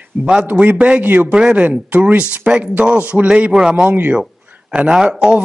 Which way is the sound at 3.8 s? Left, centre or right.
Right.